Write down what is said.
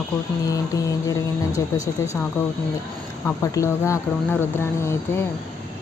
అవుతుంది. ఏంటి ఏం జరిగిందని చెప్పేసి అయితే షాక్ అవుతుంది. అప్పట్లోగా అక్కడ ఉన్న రుద్రాణి అయితే.